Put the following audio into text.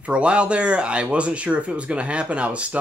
For a while there, I wasn't sure if it was going to happen. I was stuck.